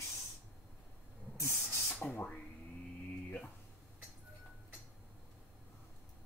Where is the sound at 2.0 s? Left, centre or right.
Centre.